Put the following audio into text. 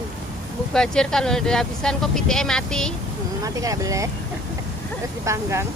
Mubazir kalau dihabiskan kok pitike mati. Mati kayak beleh. Terus dipanggang.